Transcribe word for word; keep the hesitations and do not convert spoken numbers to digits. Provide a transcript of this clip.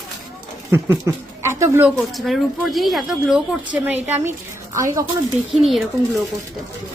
এত গ্লো করছে, মানে রূপোর জিনিস এত গ্লো করছে, মানে এটা আমি আগে কখনো দেখিনি এরকম গ্লো করতে।